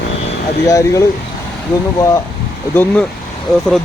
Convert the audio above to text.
അധികാരികൾ ഇതൊന്ന്.